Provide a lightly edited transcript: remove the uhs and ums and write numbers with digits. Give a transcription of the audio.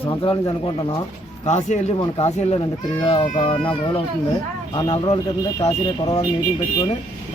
సంవత్సరాల నుంచి అనుకుంటున్నాం. కాశీ వెళ్ళి, మన కాశీ వెళ్ళానండి ఒక 4 రోజులు అవుతుంది. ఆ 4 రోజుల కింద కాశీలో కొరవాళ్ళు మీటింగ్ పెట్టుకొని.